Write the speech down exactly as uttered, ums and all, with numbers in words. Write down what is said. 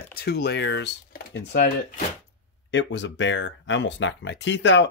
Two layers inside it. It was a bear. I almost knocked my teeth out.